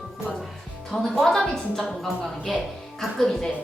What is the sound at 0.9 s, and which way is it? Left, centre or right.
A woman's voice, centre.